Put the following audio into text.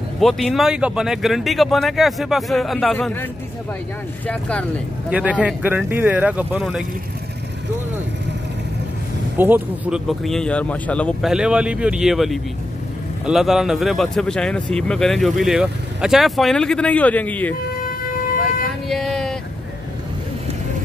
वो 3 माह की गब्बन है, गारंटी गब्बन है क्या ऐसे बस अंदाजन? गारंटी से भाईजान, चेक कर ले। ये देखें, गारंटी दे रहा है गब्बन होने की। दोनों। बहुत खूबसूरत बकरी हैं यार माशाल्लाह, वो पहले वाली भी और ये वाली भी। अल्लाह ताला नज़र बद से बचाएं, नसीब में करें जो भी लेगा। अच्छा ये फाइनल कितने की हो जाएंगी ये? भाईजान ये?